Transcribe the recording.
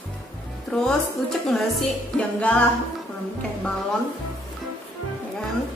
Terus lecek nggak sih? Ya enggak lah, kayak balon, ya kan?